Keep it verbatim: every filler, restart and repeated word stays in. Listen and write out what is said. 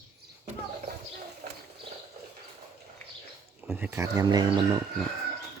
บรรยากาศยามแลงบ้านนอกเนาะ.